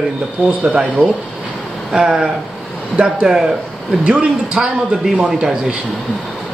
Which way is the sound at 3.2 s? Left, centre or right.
Centre.